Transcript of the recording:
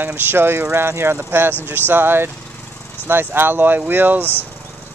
I'm going to show you around here on the passenger side. It's nice alloy wheels.